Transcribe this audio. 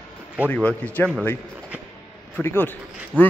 Bodywork is generally pretty good. Roof.